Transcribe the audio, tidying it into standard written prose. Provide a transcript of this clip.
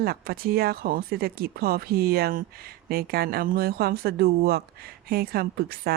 หลักปรัชญาของเศรษฐกิจพอเพียง ในการอำนวยความสะดวก ให้คำปรึกษา